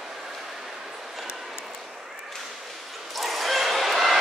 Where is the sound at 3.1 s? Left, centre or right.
Centre.